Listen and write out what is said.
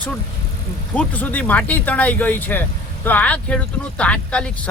ફૂટ સુધી માટી તણાઈ ગઈ છે. તો આ ખેડૂતનું તાત્કાલિક.